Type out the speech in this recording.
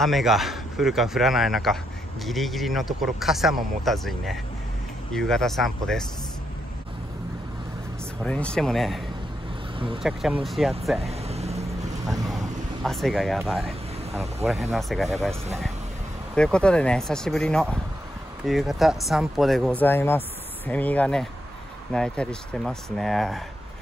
雨が降るか降らない中、ギリギリのところ傘も持たずにね、夕方散歩です。それにしてもね、むちゃくちゃ蒸し暑い。汗がやばい。ここら辺の汗がやばいですね。ということでね、久しぶりの夕方散歩でございます。セミがね、鳴いたりしてますね。